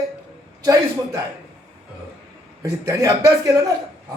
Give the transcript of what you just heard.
40 मतं आहे. म्हणजे त्यांनी अभ्यास केला ना.